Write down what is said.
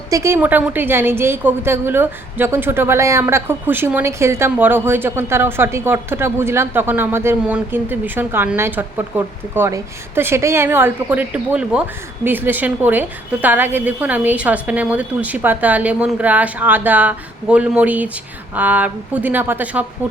প্রত্যেকেই মোটামুটি জানি যে এই কবিতাগুলো যখন ছোটোবেলায় আমরা খুব খুশি মনে খেলতাম, বড় হয়ে যখন তারা সঠিক অর্থটা বুঝলাম তখন আমাদের মন কিন্তু ভীষণ কান্নায় ছটফট করে। তো সেটাই আমি অল্প করে একটু বলবো বিশ্লেষণ করে। তো তার আগে দেখুন, আমি এই সসপ্যানের মধ্যে তুলসী পাতা, লেমন গ্রাস, আদা, গোলমরিচ আর পুদিনা পাতা সব।